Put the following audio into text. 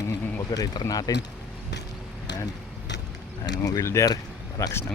Operator natin. Ayan. Anong welder, racks ng